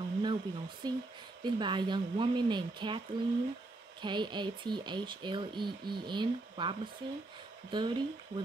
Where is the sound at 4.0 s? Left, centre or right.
Centre.